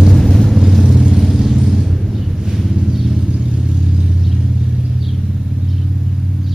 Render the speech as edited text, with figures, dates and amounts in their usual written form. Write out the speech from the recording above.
(no speech)